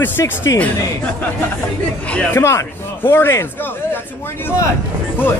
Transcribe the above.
16. Come on, pour it in. Let's go. You got some more in you? Pull it.